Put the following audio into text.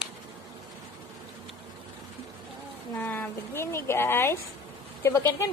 Nah, begini guys. Coba kan.